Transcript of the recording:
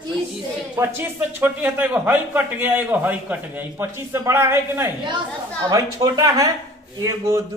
25 से छोटी है तो एगो हई कट गया, एगो हई कट गया। 25 से बड़ा है कि नहीं? अब हई छोटा है, एगो।